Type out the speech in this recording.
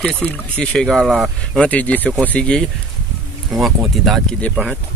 Porque se chegar lá antes disso eu conseguir uma quantidade que dê pra gente.